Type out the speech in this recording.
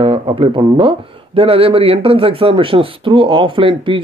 Apply பண்ணணும். தென் அதே மாதிரி entrance examinations through offline.